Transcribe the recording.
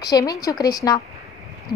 క్షమించు కృష్ణ.